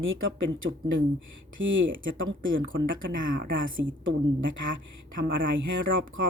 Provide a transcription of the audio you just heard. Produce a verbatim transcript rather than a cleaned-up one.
นี่ก็เป็นจุดหนึ่งที่จะต้องเตือนคนลัคนาราศีตุลนะคะทำอะไรให้รอบคอบ